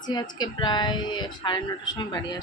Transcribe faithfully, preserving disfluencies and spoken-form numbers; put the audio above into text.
আজকে প্রায় সাড়ে নটার সময় বাড়ি।